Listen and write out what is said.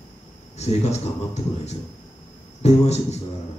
生活感全くないですよ。電話しても繋がらない。